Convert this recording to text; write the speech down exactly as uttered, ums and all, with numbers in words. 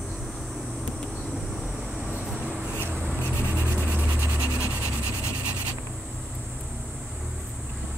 (no speech)